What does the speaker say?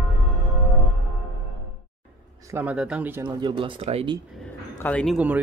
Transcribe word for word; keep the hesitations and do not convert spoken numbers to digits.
Selamat datang di channel Jil Blaster I D. Kali ini gue mau